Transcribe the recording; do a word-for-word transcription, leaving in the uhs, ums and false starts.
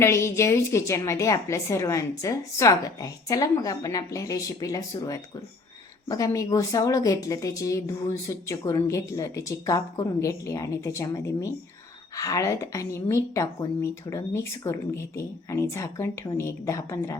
मंडळी, जयूज किचनमध्ये आपलं सर्वांचं स्वागत आहे. चला मग आपण आपल्या रेसिपीला सुरुवात करू. बघा, मी घोसावळं घेतलं, त्याचे धुवून स्वच्छ करून घेतलं, त्याचे काप करून घेतले आणि त्याच्यामध्ये मी हळद आणि मीठ टाकून मी थोडं मिक्स करून घेते आणि झाकण ठेवून एक दहा पंधरा.